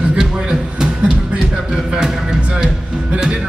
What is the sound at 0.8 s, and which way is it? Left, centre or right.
Music, right.